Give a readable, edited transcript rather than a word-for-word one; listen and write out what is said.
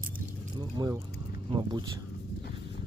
Ну, ми, мабуть,